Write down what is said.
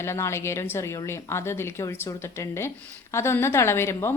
നാളികേരവും ചെറിയുള്ളിയും അത് ഇതിലേക്ക് ഒഴിച്ചു കൊടുത്തിട്ടുണ്ട്. അതൊന്ന് തിള വരുമ്പോൾ